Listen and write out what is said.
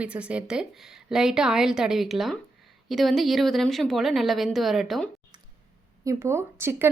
பீஸை சேர்த்து லைட்டாக ஆயில் தடவிக்கலாம். இது வந்து 20 நிமிஷம் போல் நல்லா வெந்து வரட்டும். இப்போது சிக்கன்.